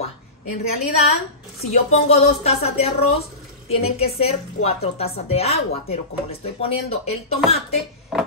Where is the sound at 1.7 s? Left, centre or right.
Centre.